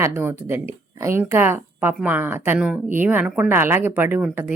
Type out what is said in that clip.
అర్థమవుతుందండి. ఇంకా పాపం తను ఏమి అనకుండా అలాగే పడి ఉంటుంది.